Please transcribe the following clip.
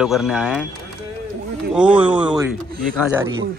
करने आए हैं। ओए ओए ओए, ये कहाँ जा रही है?